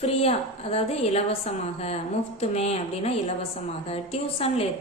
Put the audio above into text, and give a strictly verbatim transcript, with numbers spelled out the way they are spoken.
ஃப்ரீயா, அதாவது இலவசமாக. முஃப்துமே அப்படின்னா இலவசமாக. டியூசன்.